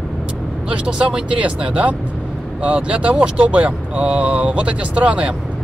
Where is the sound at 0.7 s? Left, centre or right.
Right.